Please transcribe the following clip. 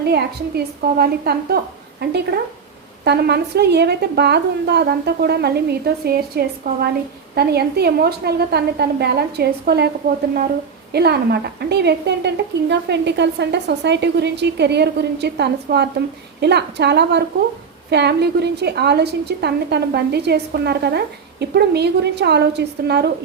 Action తీసుకోవాలి తనతో. అంటే ఇక్కడ తన మనసులో ఏవైతే బాధ ఉందో అదంతా కూడా మళ్ళీ మీతో షేర్ చేసుకోవాలి. తను ఎంత ఎమోషనల్గా తనని తను బ్యాలెన్స్ చేసుకోలేకపోతున్నారు ఇలా అనమాట. అంటే ఈ వ్యక్తి ఏంటంటే king of pentacles అంటే సొసైటీ గురించి, కెరియర్ గురించి, తన స్వార్థం, ఇలా చాలా వరకు ఫ్యామిలీ గురించి ఆలోచించి తనని తను బందీ చేసుకున్నారు కదా. ఇప్పుడు మీ గురించి ఆలోచిస్తున్నారు.